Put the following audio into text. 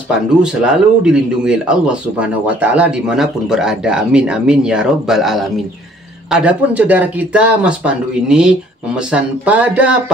Pandu selalu dilindungi Allah Subhanahu wa Ta'ala dimanapun berada. Amin amin ya robbal alamin. Adapun saudara kita Mas Pandu ini memesan pada